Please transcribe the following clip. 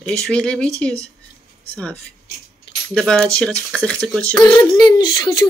غير شوية les bêtises صافي. دابا هادشي غتفقسي أختك وهادشي. قربنا نشوف.